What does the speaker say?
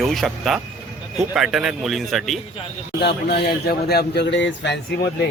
घेऊ शकता. खूप पॅटर्न आहेत मुलींसाठी. आता पुन्हा यांच्यामध्ये आमच्याकडे फॅन्सीमधले.